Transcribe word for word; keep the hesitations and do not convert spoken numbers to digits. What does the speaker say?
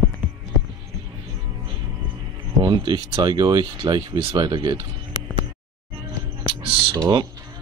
Und ich zeige euch gleich, wie es weitergeht. So.